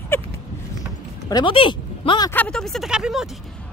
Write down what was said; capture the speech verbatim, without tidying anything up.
Ore Modi, mama, kape topi se të kapi Modi.